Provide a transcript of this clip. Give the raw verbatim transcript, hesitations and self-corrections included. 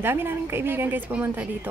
Dami namin kaibigan guys pumunta dito.